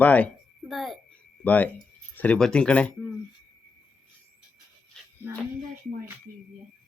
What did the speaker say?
ಬಾಯ್. ಬಾಯ್. ಬಾಯ್. ಸರಿ, ಬರ್ತೀನಿ ಕಣೆ. ಹ್ಞೂ, ನಂದ್ಯಾಕೆ ಮಾಡ್ತಿದ್ಯಾ?